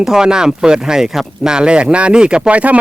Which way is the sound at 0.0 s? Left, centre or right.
Centre.